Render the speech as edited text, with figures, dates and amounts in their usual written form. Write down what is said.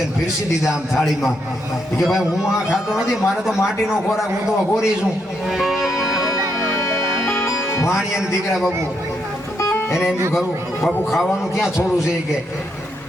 પીરસી દીધા આમ થાળીમાં. કે ભાઈ, હું આ ખાતો નથી, મારે તો માટીનો ખોરાક, હું તો અઘોરી છું. વાણિયાના દીકરા બાપુ, એને એમ થયું ખરું, બાપુ ખાવાનું ક્યાં છોડું છે? કે.